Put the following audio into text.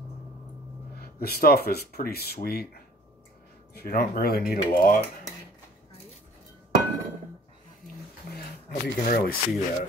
This stuff is pretty sweet, so you don't really need a lot. I don't know if you can really see that.